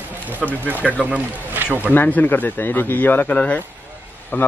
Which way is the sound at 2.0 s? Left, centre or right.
Left.